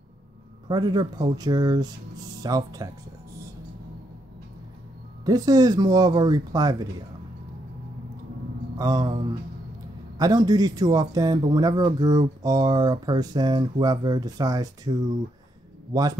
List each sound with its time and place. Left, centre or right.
0.7 s a man's voice: centre
5.2 s a man's voice: centre
8.7 s a man's voice: centre
15.9 s a man's voice: centre